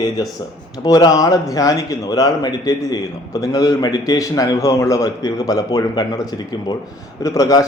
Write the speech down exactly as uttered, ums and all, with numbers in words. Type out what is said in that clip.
തേജസ്. അപ്പോൾ ഒരാളെ ധ്യാനിക്കുന്നു, ഒരാൾ മെഡിറ്റേറ്റ് ചെയ്യുന്നു. അപ്പോൾ നിങ്ങൾ മെഡിറ്റേഷൻ അനുഭവമുള്ള വ്യക്തികൾക്ക് പലപ്പോഴും കണ്ണടച്ചിരിക്കുമ്പോൾ ഒരു പ്രകാശം.